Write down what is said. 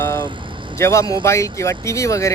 जेव्हा मोबाईल किंवा TV वगैरे.